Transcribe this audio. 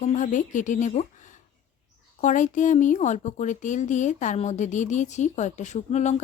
এরকমভাবে কেটে নেব। কড়াইতে আমি অল্প করে তেল দিয়ে তার মধ্যে দিয়ে দিয়েছি কয়েকটা শুকনো লঙ্কা।